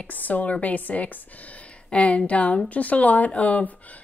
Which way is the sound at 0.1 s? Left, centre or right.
Left.